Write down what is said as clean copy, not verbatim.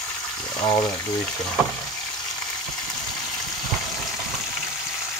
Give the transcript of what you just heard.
Get all that grease off.